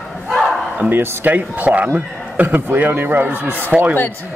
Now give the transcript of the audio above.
And the escape plan of Leonie Rose was foiled.